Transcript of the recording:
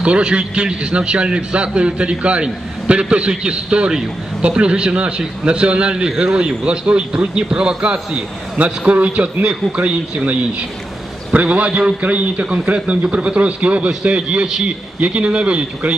Скорочують кількість навчальних закладів та лікарень, переписують історію, поплюжуючи наших національних героїв, влаштовують брудні провокації, нацьковують одних українців на інших. При владі в Україні та конкретно в Дніпропетровській області стоять діячі, які ненавидять українську.